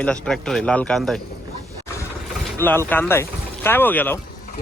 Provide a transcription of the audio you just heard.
पहिलाच ट्रॅक्टर आहे, लाल कांदा आहे, लाल कांदा आहे. काय भाव गेला हो?